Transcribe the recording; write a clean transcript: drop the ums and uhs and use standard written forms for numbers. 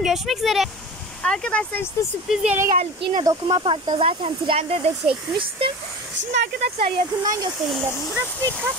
Görüşmek üzere. Arkadaşlar işte sürpriz yere geldik. Yine Dokuma Park'ta, zaten trende de çekmiştim. Şimdi arkadaşlar yakından göstereyim dedim. Burası bir kat.